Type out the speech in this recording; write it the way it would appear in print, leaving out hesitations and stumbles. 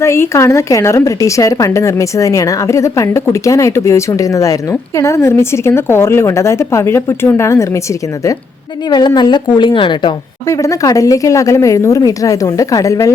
ഈ കാണുന്ന കിണറും ബ്രിട്ടീഷുകാർ പണ്ട് നിർമ്മിച്ചത് തന്നെയാണ്. അവരിത് പണ്ട് കുടിക്കാനായിട്ട് ഉപയോഗിച്ചുകൊണ്ടിരുന്നതായിരുന്നു. കിണർ നിർമ്മിച്ചിരിക്കുന്നത് കോറൽ കൊണ്ട്, അതായത് പവിഴപ്പുറ്റുകൊണ്ടാണ് നിർമ്മിച്ചിരിക്കുന്നത്. പിന്നെ ഈ വെള്ളം നല്ല കൂളിംഗ് ആണ് കേട്ടോ. അപ്പോൾ ഇവിടുന്ന് കടലിലേക്കുള്ള അകലം 700 മീറ്റർ ആയതുകൊണ്ട് കടൽ വെള്ളം